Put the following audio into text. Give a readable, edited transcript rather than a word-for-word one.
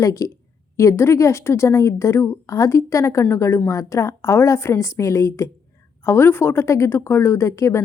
ಎದುರಿಗೆ ಅಷ್ಟು ಜನ ಇದ್ದರೂ ಆದಿತ್ಯನ ಕಣ್ಣುಗಳು ಮಾತ್ರ ಅವಳ ಫ್ರೆಂಡ್ಸ್ ಮೇಲೆ ಇದೆ. ಅವರು ಫೋಟೋ ತೆಗೆದುಕೊಳ್ಳುವುದಕ್ಕೆ.